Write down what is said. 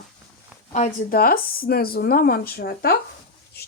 Adidas знизу на манжетах.